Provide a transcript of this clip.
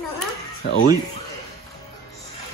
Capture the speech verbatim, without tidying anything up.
Ủi.